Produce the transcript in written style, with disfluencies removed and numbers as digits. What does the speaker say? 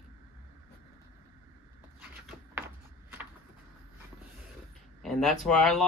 And that's where I lost.